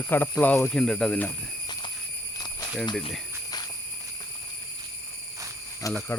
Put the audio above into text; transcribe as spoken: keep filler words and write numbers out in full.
കടപ്ലാവൊക്കെ ഉണ്ട് കേട്ടോ അതിനകത്ത്, കണ്ടില്ലേ? നല്ല കട.